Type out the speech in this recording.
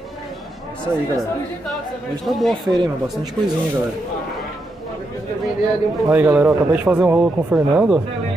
Isso aí, galera. Hoje tá boa a feira, hein, meu? Bastante coisinha, galera. Aí, galera, ó, acabei de fazer um rolo com o Fernando.